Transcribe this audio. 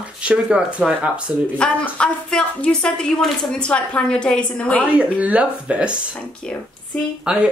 Should we go out tonight? Absolutely not. I feel you said that you wanted something to like plan your days in the week. I love this. Thank you. See? I